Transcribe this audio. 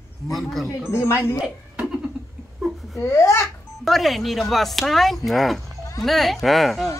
मन कर। दी मान लिए। अरे निर्वसाइन। ना। नहीं। हां।